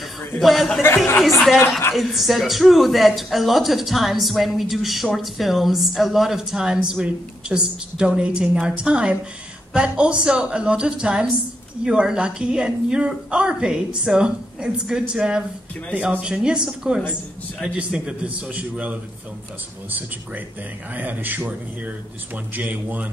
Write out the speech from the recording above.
Well, the thing is that it's true that a lot of times when we do short films, a lot of times we're just donating our time, but also a lot of times you are lucky and you are paid, so it's good to have the option. Yes, of course. I just think that the Socially Relevant Film Festival is such a great thing. I had a short in here, this one J1.